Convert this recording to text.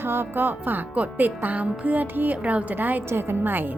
ชอบก็ฝากกดติดตามเพื่อที่เราจะได้เจอกันใหม่